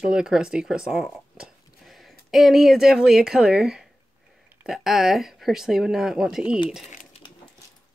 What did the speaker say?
Le Crusty Croissant. And he is definitely a color that I personally would not want to eat.